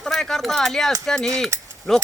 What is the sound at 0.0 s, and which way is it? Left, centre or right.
Speech, centre.